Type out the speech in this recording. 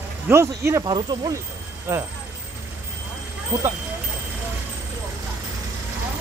여기서 이래 바로 좀 올리. 예.